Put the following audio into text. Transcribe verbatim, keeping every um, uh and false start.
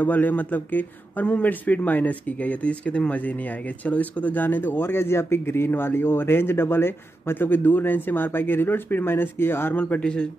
Double है मतलब कि, और movement speed minus की गई है, तो इसके तो मजे नहीं आएंगे। चलो इसको तो जाने दो। और गाइस यहाँ पे ग्रीन वाली वो रेंज डबल है, मतलब कि दूर रेंज से मार पाएगी, reload speed minus की है, आर्मर प्रोटेक्शन।